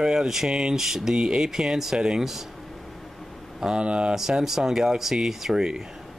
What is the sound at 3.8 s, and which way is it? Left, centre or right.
Speech, right.